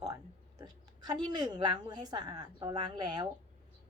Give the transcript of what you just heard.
ก่อน ขั้นที่ 1 ล้างมือให้สะอาด เราล้างแล้ว